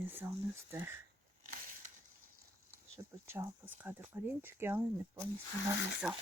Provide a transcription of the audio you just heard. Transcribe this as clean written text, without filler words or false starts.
Не встиг. Ще почав пускати корінчики, але не повністю нав'язав.